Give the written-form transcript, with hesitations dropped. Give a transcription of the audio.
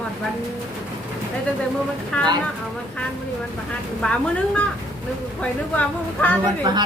อดวัน ได้ตั้งแต่มื้อวันคานเนาะ เอาวันคาน มื้อนี้วันพฤหัส บ่ามื้อนึงเนาะ ข่อยนึกว่ามื้อวันคาน มื้อวันพฤหั